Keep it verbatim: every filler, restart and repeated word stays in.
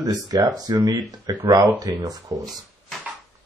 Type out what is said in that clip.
These gaps you need a grouting, of course.